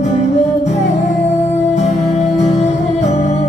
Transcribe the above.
Again.